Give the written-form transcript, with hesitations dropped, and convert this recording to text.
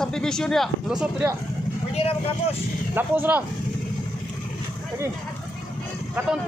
Subdivision dia, lusot dia. Pwede ra maglapos. Lapos ra. Sige. Katon.